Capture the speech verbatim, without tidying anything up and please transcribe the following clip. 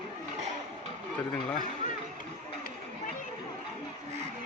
தெரியுதுங்களா?